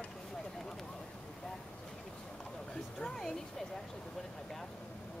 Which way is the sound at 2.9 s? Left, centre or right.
Centre.